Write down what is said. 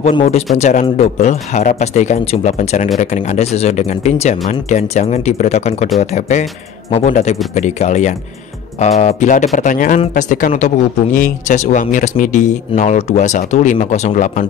Maupun modus pencairan double, harap pastikan jumlah pencairan di rekening Anda sesuai dengan pinjaman dan jangan diberitahukan kode OTP maupun data pribadi kalian. Bila ada pertanyaan, pastikan untuk menghubungi Ces UangMe resmi di 021 508.